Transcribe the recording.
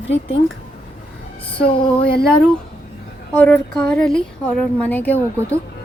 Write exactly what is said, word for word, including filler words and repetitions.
Everything. So ಎಲ್ಲರೂ ಅವ್ರವ್ರ ಕಾರಲ್ಲಿ ಅವ್ರವ್ರ ಮನೆಗೆ ಹೋಗೋದು.